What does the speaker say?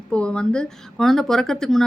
இப்போது வந்து குழந்தை பிறக்கறதுக்கு முன்னாடி.